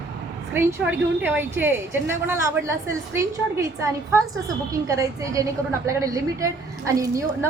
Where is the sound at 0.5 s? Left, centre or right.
Centre.